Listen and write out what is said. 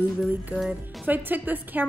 Really, really good. So I took this camera.